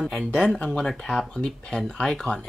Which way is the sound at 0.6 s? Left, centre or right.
Centre.